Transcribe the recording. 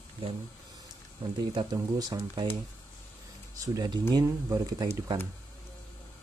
Dan nanti kita tunggu sampai sudah dingin baru kita hidupkan.